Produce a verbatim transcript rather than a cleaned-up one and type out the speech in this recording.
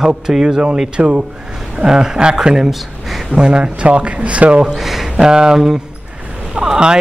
Hope to use only two uh, acronyms when I talk. So um, I.